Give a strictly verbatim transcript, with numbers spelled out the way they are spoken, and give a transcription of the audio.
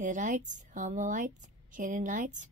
Hittites, Amorites, Canaanites,